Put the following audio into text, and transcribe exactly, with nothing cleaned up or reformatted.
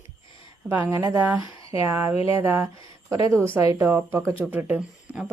അപ്പം അങ്ങനെ ദാ രാവിലെ ദാ കുറേ ദിവസമായിട്ടോ അപ്പമൊക്കെ ചുട്ടിട്ട്. അപ്പോൾ.